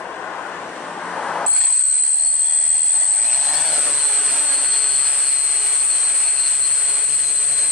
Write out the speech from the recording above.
(no speech)